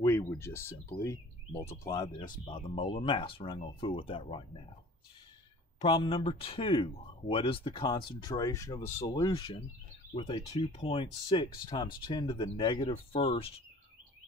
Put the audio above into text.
We would just simply multiply this by the molar mass. We're not going to fool with that right now. Problem number 2, what is the concentration of a solution with a 2.6 times 10 to the negative first